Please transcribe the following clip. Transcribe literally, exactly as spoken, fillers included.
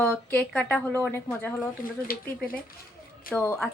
Cake কাটা হলো, অনেক মজা হলো, তোমরা তো দেখতেই পেলে। তো।